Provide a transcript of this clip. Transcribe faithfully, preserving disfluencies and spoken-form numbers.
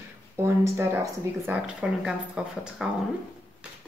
Und da darfst du, wie gesagt, voll und ganz drauf vertrauen.